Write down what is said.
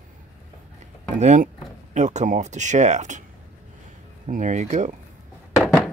And then it'll come off the shaft. And there you go.